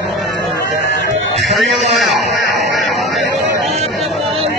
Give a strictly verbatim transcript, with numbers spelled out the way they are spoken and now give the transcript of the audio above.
सैयद आया।